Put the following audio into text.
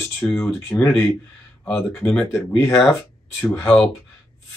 To the community, the commitment that we have to help.